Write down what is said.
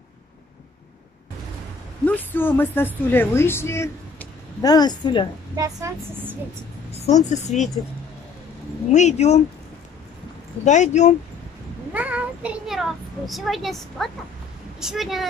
Ну все, мы с Настюлей вышли. Да, Настюля? Да, солнце светит. Солнце светит. Мы идем. Куда идем? На тренировку. Сегодня суббота. И сегодня